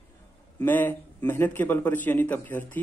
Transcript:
मैं मेहनत के बल पर चयनित अभ्यर्थी।